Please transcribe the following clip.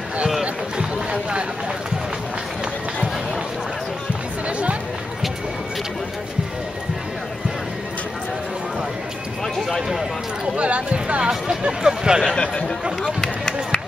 Falsche Seite. Kommt keiner.